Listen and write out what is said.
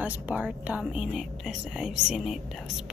Aspartame in it, as I've seen it.